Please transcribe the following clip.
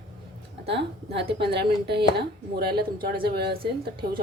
आता 10 ते 15 मिनटं हे ना मुरायला तुमच्याकडे जर वेळ असेल तर ठेवू शकता.